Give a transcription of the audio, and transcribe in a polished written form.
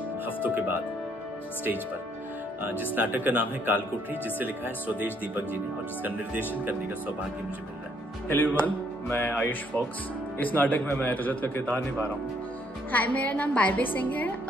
हफ्तों के बाद स्टेज पर, जिस नाटक का नाम है कालकोठरी, जिसे लिखा है स्वदेश दीपक जी ने और जिसका निर्देशन करने का सौभाग्य मुझे मिल रहा है। हेलो एवरीवन, मैं आयुष फॉक्स। इस नाटक में मैं रजत का किरदार निभा रहा हूँ। हाय, मेरा नाम बारबी सिंह है।